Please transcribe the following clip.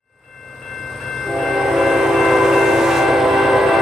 (no speech)